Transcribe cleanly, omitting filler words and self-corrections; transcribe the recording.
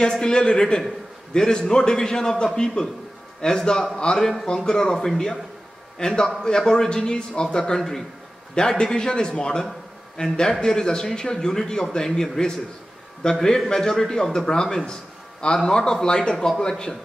Has clearly written, there is no division of the people as the Aryan conqueror of India and the Aborigines of the country. That division is modern and that there is essential unity of the Indian races. The great majority of the Brahmins are not of lighter complexion.